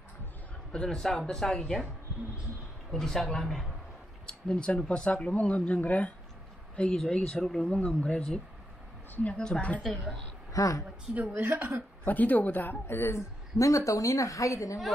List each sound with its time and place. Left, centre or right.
0.7 s speech: centre
2.9 s a woman's voice: centre; by 6.1 s left
6.8 s speech: centre
7.4 s a woman's voice: centre
7.7 s a woman's voice: centre
9.8 s a woman's voice: centre
10.5 s a woman's voice: left
11.1 s speech: right
12.0 s a woman's voice: left
13.6 s a woman's voice: left